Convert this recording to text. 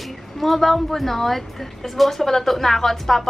Mukha ba akong bunot? Tapos bukas papatato na ako at.